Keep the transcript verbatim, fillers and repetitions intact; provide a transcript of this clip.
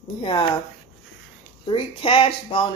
We have three cash bonuses.